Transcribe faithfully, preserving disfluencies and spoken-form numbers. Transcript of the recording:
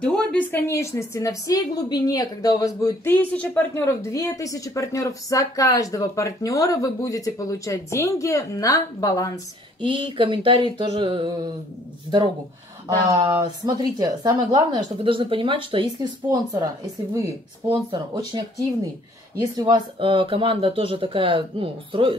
До бесконечности, на всей глубине, когда у вас будет тысяча партнеров, две тысячи партнеров, за каждого партнера вы будете получать деньги на баланс. И комментарии тоже в дорогу. Да. А, смотрите, самое главное, что вы должны понимать, что если спонсора, если вы спонсор очень активный, если у вас э, команда тоже такая, ну, строй,